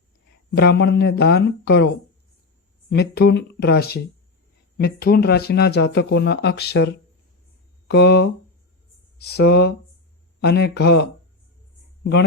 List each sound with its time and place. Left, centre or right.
0.5 s speech: left
2.9 s speech: left